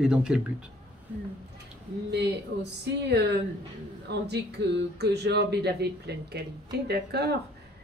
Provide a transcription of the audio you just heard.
Et dans quel but. Mais aussi, on dit que Job, il avait plein de qualités, d'accord.